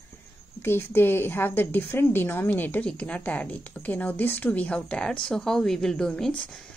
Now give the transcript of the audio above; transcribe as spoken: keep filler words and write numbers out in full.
Okay, if they have the different denominator, you cannot add it. Okay, now these two we have to add. So how we will do means,